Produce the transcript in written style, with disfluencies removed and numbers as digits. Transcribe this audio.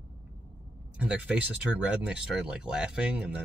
And their faces turned red and they started like laughing, and then